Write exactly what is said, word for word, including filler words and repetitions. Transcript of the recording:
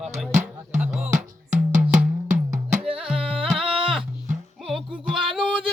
અલ્યા, હું કુકવાનું જ.